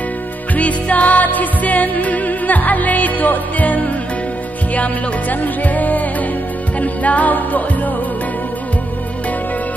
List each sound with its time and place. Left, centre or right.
0.6 s music: left